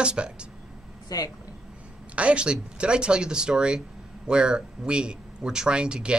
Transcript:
Aspect. Exactly. Did I tell you the story where we were trying to get